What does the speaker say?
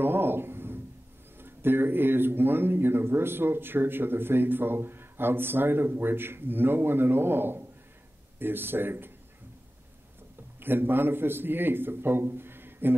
All. There is one universal church of the faithful outside of which no one at all is saved. And Boniface VIII, the Pope, in